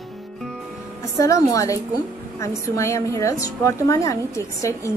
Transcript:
আসসালামু আলাইকুম, আমি সুমাইয়া মেহরাজ। বর্তমানে আমি টেক্সটাইল।